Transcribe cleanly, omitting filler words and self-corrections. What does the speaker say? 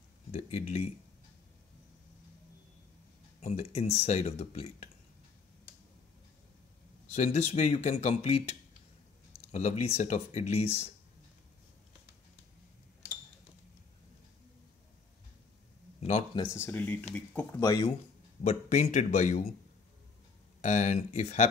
The idli on the inside of the plate. So in this way you can complete a lovely set of idlis, not necessarily to be cooked by you, but painted by you, and if happy.